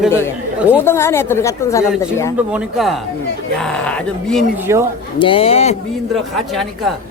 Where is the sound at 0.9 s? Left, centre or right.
Centre.